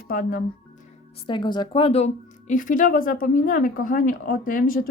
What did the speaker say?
Wpadną z tego zakładu. I chwilowo zapominamy, kochani, o tym, że tu